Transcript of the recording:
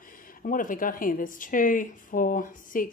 And what have we got here? There's 2, 4, 6,